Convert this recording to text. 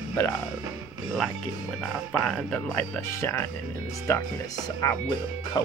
But I like it when I find the light that's shining in this darkness. I will.